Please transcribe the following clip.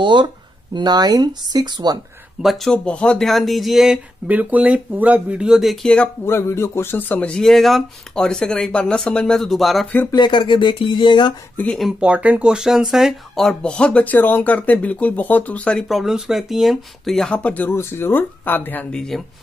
4961। बच्चों बहुत ध्यान दीजिए, बिल्कुल नहीं पूरा वीडियो देखिएगा, पूरा वीडियो क्वेश्चन समझिएगा, और इसे अगर एक बार ना समझ में आए तो दोबारा फिर प्ले करके देख लीजिएगा, क्योंकि इंपॉर्टेंट क्वेश्चंस हैं और बहुत बच्चे रॉन्ग करते हैं, बिल्कुल बहुत सारी प्रॉब्लम्स रहती हैं, तो यहाँ पर जरूर से जरूर आप ध्यान दीजिए।